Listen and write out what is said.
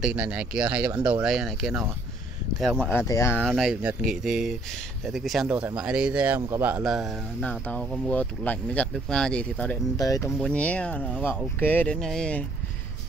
Tin này này kia hay bán đồ đây này kia nọ. Thế ông ạ, thế à, hôm nay chủ nhật nghỉ thì cứ xem đồ thoải mái đi. Thế ông có bảo là nào tao có mua tủ lạnh mới giặt nước hoa gì thì tao đến đây tao mua nhé. Nó bảo ok đến đây.